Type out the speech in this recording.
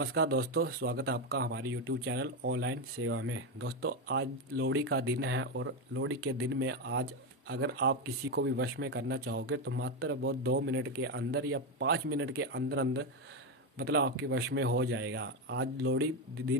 नमस्कार दोस्तों, स्वागत है आपका हमारे YouTube channel online सेवा में। दोस्तों आज लोहड़ी का दिन है और लोहड़ी के दिन में आज अगर आप किसी को भी वश में करना चाहोगे तो मात्र वो 2 मिनट के अंदर या 5 मिनट के अंदर अंदर मतलब आपके वश में हो जाएगा। आज लोहड़ी दिन।